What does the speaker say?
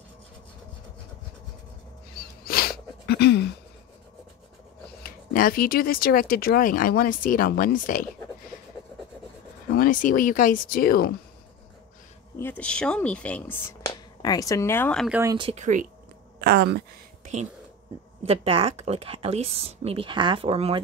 Now, if you do this directed drawing, I want to see it on Wednesday. I want to see what you guys do. You have to show me things. All right, so now I'm going to create, paint the back, like at least maybe half or more.